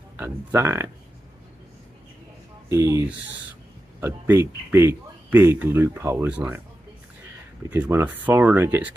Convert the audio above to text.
And that is a big, big, big loophole, isn't it? Because when a foreigner gets